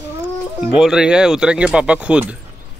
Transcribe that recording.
बोल रही है उतरेंगे पापा खुद।